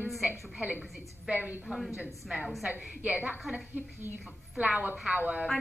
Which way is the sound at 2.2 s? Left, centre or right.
Centre.